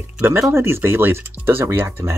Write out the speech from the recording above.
The metal in these Beyblades doesn't react to